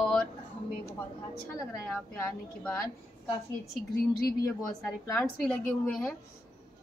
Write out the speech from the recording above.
और हमें बहुत अच्छा लग रहा है यहाँ पे आने के बाद। काफ़ी अच्छी ग्रीनरी भी है, बहुत सारे प्लांट्स भी लगे हुए हैं।